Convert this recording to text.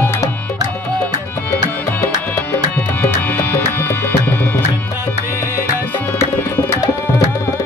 (no speech)